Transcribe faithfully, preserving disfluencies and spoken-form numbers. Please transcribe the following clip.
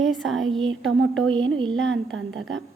ಸಾ tomato ಏನೂ ಇಲ್ಲ ಅಂತ ಅಂದಾಗ.